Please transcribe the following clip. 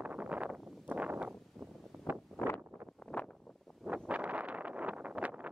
(no speech)